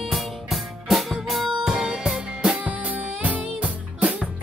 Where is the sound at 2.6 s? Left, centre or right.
Right.